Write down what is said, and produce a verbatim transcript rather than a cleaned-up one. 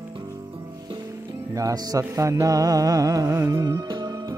Nga sa tanang.